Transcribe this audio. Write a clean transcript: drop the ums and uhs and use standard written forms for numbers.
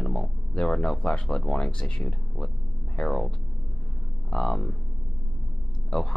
Minimal. There were no flash flood warnings issued with Harold.